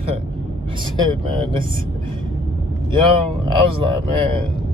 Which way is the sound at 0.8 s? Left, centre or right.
Centre.